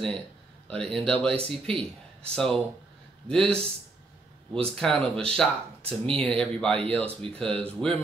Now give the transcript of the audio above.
Of the NAACP. So this was kind of a shock to me and everybody else because we're